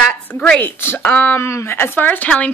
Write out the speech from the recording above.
That's great. As far as telling